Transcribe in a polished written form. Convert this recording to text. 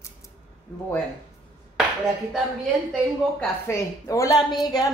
Bueno, por aquí también tengo café. Hola, amiga.